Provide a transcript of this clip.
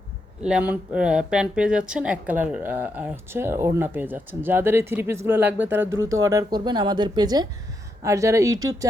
Lemon pant পেয়ে যাচ্ছেন, এক কালার আর হচ্ছে ওড়না পেয়ে যাচ্ছেন। যাদের এই থ্রি পিসগুলো লাগবে তারা দ্রুত অর্ডার করবেন আমাদের পেজে। আর যারা ইউটিউব